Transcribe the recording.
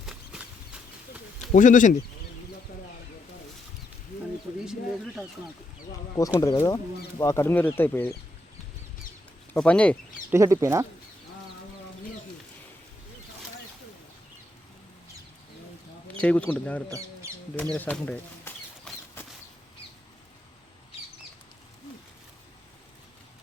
పూసింది, చూసింది. ఇప్పుడు తీసి లేకుడు టాస్క్ నాకు. కోసుకుంటుంది కదా, బాగా కడుపు మీద ఎత్తు అయిపోయేది. ఒక పని చేయి, టీ షర్ట్ ఇప్పేనా? చేయి గుచ్చుకుంటుంది, జాగ్రత్త, డేంజరస్ షార్ప్ ఉంటాయి.